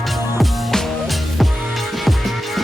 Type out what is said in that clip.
(no speech)